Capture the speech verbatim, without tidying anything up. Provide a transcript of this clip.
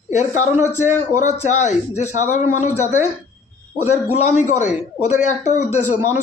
এর কারণ হচ্ছে ওরা চায় যে সাধারণ মানুষ যাতে ওদের গুলামি করে। ওদের একটাই উদ্দেশ্য, মানুষ।